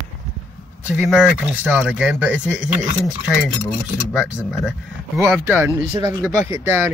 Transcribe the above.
To the American style again, but it's interchangeable, so that doesn't matter. But what I've done, instead of having a bucket down